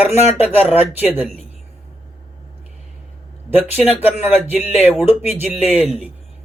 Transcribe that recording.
ಕರ್ನಾಟಕ ರಾಜ್ಯದಲ್ಲಿ ದಕ್ಷಿಣ ಕನ್ನಡ ಜಿಲ್ಲೆ ಉಡುಪಿ ಜಿಲ್ಲೆಯಲ್ಲಿ.